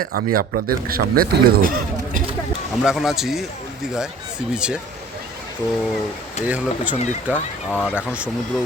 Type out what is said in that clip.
আমি আপনাদের সামনে তুলে ধরব। আমরা এখন আছি ওল্ড দীঘায় সি বিচে। তো এই হলো পেছন দিকটা, আর এখন সমুদ্র।